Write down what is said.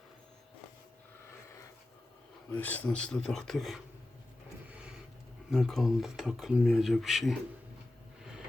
Rezistansı da taktık. Ne kaldı takılmayacak bir şey?